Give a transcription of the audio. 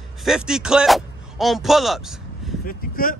50 clip on pull-ups. 50 clip?